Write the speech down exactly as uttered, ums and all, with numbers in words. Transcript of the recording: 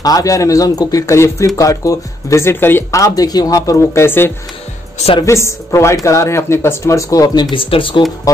आप यार अमेजोन को क्लिक करिए, फ्लिपकार्ट को विजिट करिए, आप देखिए वहां पर वो कैसे सर्विस प्रोवाइड करा रहे हैं अपने कस्टमर्स को, अपने विजिटर्स को। और।